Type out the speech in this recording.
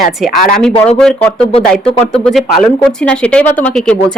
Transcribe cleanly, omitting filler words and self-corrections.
আছে। আর আমি বড় বউয়ের কর্তব্য, দায়িত্ব কর্তব্য যে পালন করছি না, সেটাই বা তোমাকে কে বলছে?